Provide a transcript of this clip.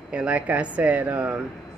And like I said,